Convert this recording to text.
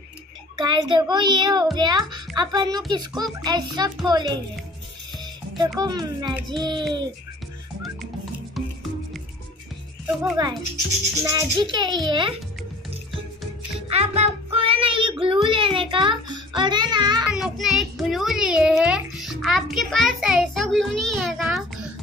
Guys देखो ये हो गया। अपन लोग इसको ऐसा खोलेंगे, देखो मैजिक, देखो गाइस मैजिक है ये। आपको है ना ये ग्लू लेने का, और है ना हम लोग ने एक ग्लू लिए है। आपके पास ऐसा ग्लू नहीं है ना।